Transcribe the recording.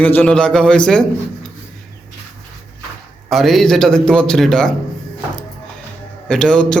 এর জন্য রাখা হয়েছে। আর এই যেটা দেখতে পাচ্ছেন এটা হচ্ছে।